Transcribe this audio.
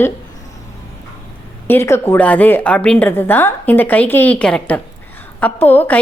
இருக்கக்கூடாது அப்படின்றது தான் இந்த கைகேயி கேரக்டர். அப்போது.